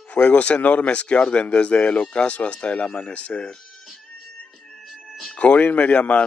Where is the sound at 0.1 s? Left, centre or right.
Left.